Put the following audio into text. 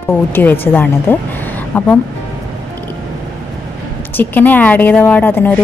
ഊറ്റി വെച്ചതാണിത്. അപ്പം ചിക്കനെ ആഡ് ചെയ്ത പാട് അതിനൊരു